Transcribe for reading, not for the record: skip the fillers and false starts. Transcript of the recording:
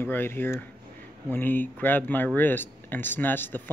Right here, when he grabbed my wrist and snatched the phone.